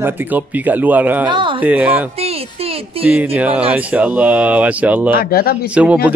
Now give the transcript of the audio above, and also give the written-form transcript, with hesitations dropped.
Mati kopi kat luar ha. No, Teh ha. Tea, tea, tea, Tea ni ha. Masya Allah, Masya Allah. Ada tapi Semua.